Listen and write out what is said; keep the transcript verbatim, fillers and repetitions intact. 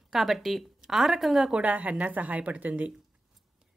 కాబట్టి ఆ రకంగా కూడా హెన్నా సహాయపడుతుంది.